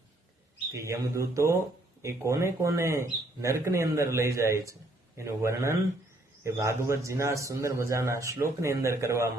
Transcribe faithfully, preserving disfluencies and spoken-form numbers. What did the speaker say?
કે યમદૂતો એ કોને કોને નર્કની અંદર લઈ જાય છે, એનું વર્ણન એ ભાગવતજીના સુંદર મજાના શ્લોકની અંદર કરવામાં.